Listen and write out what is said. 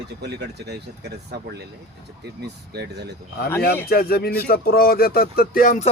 पलीकडचे काही शेतकऱ्याचे सापडलेले आहे, त्याच्यात ते मिसगाईड झाले तुम्हाला. आम्ही आमच्या जमिनीचा पुरावा देतात तर ते आमचा.